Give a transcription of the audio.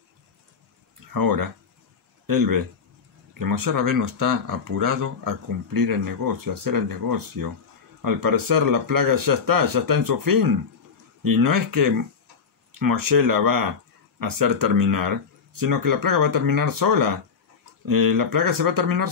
Ahora, él ve que Moshe Rabenu está apurado a cumplir el negocio, a hacer el negocio. Al parecer la plaga ya está en su fin. Y no es que Moshe la va a hacer terminar, sino que la plaga va a terminar sola. La plaga se va a terminar.